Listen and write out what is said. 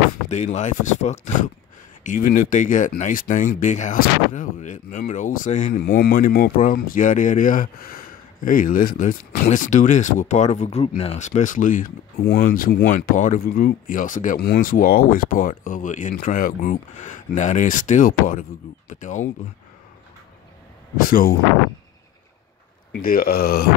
their life is fucked up. Even if they got nice things, big house, whatever. Remember the old saying, more money, more problems, yada, yada, yada. Hey, let's do this. We're part of a group now, especially the ones who weren't part of a group. You also got ones who are always part of an in-crowd group. Now they're still part of a group, but they're older. So the